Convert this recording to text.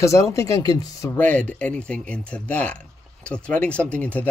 Because I don't think I can thread anything into that. So threading something into